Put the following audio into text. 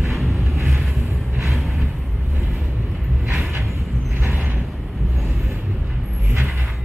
(no speech)